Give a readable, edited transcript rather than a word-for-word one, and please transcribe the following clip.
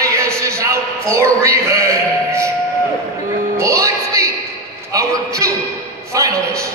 Is out for revenge. Let's meet our two finalists.